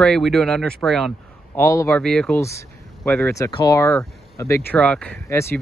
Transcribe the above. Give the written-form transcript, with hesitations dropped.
We do an underspray on all of our vehicles, whether it's a car, a big truck, SUV.